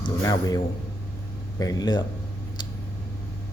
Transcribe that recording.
ดูหน้าวิว ไปเลือก